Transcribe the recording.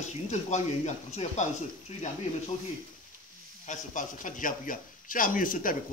行政官员一样，总是要办事，所以两边有没有抽屉？开始办事，看底下不一样，下面是代表国。